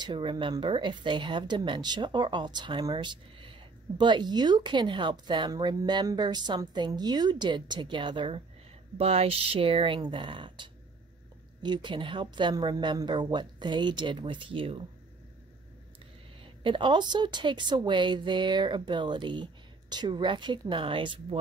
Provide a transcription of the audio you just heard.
To remember if they have dementia or Alzheimer's, but you can help them remember something you did together by sharing that. You can help them remember what they did with you. It also takes away their ability to recognize